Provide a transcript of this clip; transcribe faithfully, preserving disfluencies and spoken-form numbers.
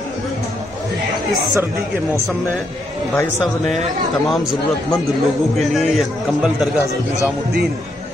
इस सर्दी के मौसम में भाई साहब ने तमाम ज़रूरतमंद लोगों के लिए ये कंबल दरगाह हज़रत निज़ामुद्दीन।